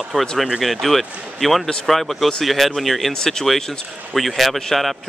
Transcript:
Towards the rim, you're going to do it. Do you want to describe what goes through your head when you're in situations where you have a shot opportunity?